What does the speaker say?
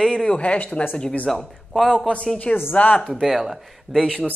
E o resto nessa divisão? Qual é o quociente exato dela? Deixe no